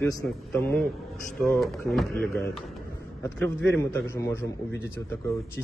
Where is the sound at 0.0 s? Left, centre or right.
Centre.